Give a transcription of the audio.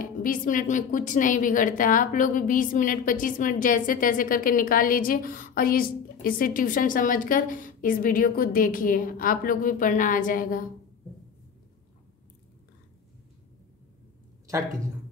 20 minute में कुछ नहीं बिगड़ता। आप लोग भी 20 मिनट 25 मिनट जैसे तैसे करके निकाल लीजिए और इसे ट्यूशन समझकर इस वीडियो को देखिए, आप लोग भी पढ़ना आ जाएगा। स्टार्ट कीजिए।